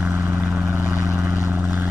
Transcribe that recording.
(no speech)